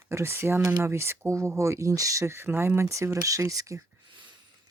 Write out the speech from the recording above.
Росіянина військового, інших найманців рашистських.